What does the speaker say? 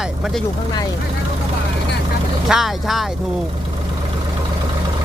มันจะอยู่ข้างใน ใช่ใช่ถูก